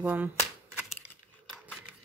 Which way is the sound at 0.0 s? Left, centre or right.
Right.